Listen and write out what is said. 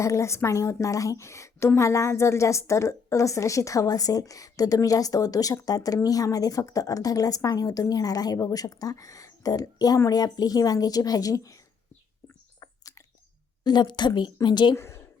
Glass पाणी ओतणार आहे. तुम्हाला जर जास्त रसरशीत हवं असेल तर तुम्ही जास्त ओतू शकता. तर मी ह्यामध्ये फक्त अर्धा ग्लास पाणी ओतून घेणार आहे, बघू शकता. तर यामुळे आपली ही वांग्याची भाजी लथबथबी म्हणजे.